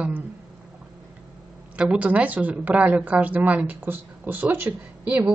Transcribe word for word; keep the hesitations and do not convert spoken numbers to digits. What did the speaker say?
Как будто, знаете, брали каждый маленький кус- кусочек и его.